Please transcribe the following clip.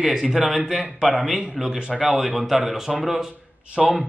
Que sinceramente, para mí, lo que os acabo de contar de los hombros son